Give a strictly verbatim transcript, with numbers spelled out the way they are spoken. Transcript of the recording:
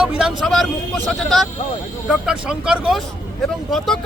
বিধানসভার মুখ্য সচেতক ডক্টর শঙ্কর ঘোষ এবং গত।